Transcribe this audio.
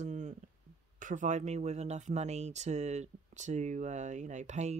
provide me with enough money to you know, pay